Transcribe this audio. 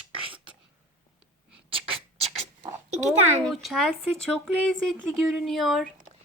Çıkırt çıkırt. İki tane. Chelsea çok lezzetli görünüyor.